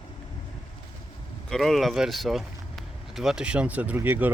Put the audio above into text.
Corolla Verso z 2002.